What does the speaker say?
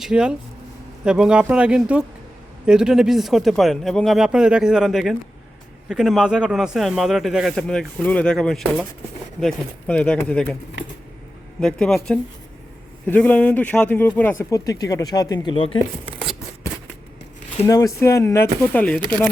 Real. এবং আপনারা কিন্তু এই দুটো নিয়ে বিজনেস করতে পারেন। এবং আমি আপনাদের দেখাচ্ছি, দাঁড়ান দেখেন, এখানে মাজা কার্টুন আছে, আমি মাজারাটি দেখাচ্ছি আপনাদেরকে, খুলে খুলে দেখাবো ইনশাল্লাহ। দেখেন আপনাদের দেখাচ্ছি, দেখেন দেখতে পাচ্ছেন এগুলো কিন্তু 3.5 কিলোর উপরে আছে প্রত্যেকটি কার্টুন 3.5 কিলো। ওকে, নাম হচ্ছে নেতকোতালি, দুটো নাম।